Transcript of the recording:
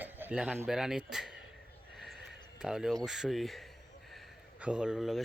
ইলাখান বেড়ানিত, তাহলে অবশ্যই হকলর লগে।